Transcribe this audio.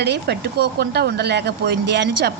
పెట్టుకోకుండా ఉండలేకపోయింది అని చెప్ప.